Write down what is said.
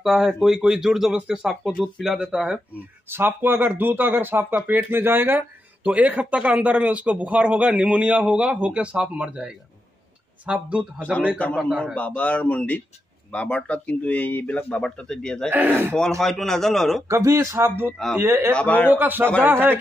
है, कोई कोई जोर जबरदस्ती सांप को दूध पिला देता है। सांप को अगर दूध अगर सांप का पेट में जाएगा तो एक हफ्ता का अंदर में उसको बुखार होगा, निमोनिया होगा, होके सांप मर जाएगा। सांप दूध हजम नहीं कर पाता है। বাবাৰ মন্দিৰ, বাবাৰ তাত কিন্তু এইবিলাক বাবাৰ তাতে দিয়া যায়। ফল হয়তো নাজানো আৰু। कभी सांप दूध, ये एक लोगों का श्रद्धा है।